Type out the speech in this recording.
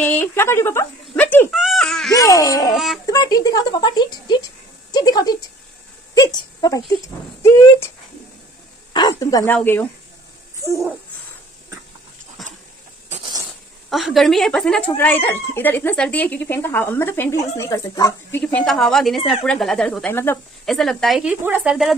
क्या कर रही हो पापा? मिट्टी, ये तुम्हारा टीट दिखाओ तो पापा, teat teat teat दिखाओ, teat teat पापा, टीट टीट। तुम गंदा हो गई हो। गर्मी है, पसीना छूट रहा है इधर। इधर इतना सर्दी है क्योंकि फैन का हवा, मतलब फैन भी यूज नहीं कर सकती हूँ क्योंकि फैन का हवा देने से पूरा गला दर्द होता है, मतलब ऐसा लगता है कि पूरा सर दर्द।